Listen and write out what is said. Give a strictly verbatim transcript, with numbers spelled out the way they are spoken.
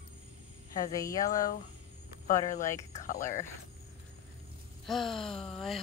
Has a yellow butter-like color. Oh, I